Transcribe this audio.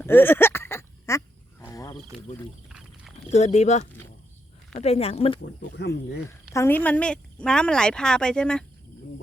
เขาว่ามันเกิดบ่ดี เกิดดีป่ะมันเป็นอย่างมัน ฝนตกค่ำเลย ทางนี้มันไม่น้ำมันไหลพาไปใช่ไหม มัน